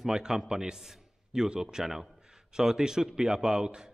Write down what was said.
My company's YouTube channel. So this should be about